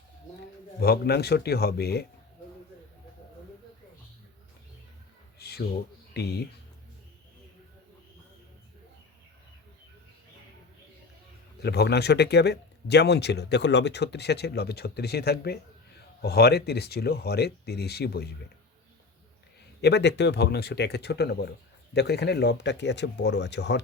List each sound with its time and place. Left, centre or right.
0.8 s speech: left
5.4 s a sound: left
6.1 s speech: left
11.6 s speech: left
19.8 s speech: left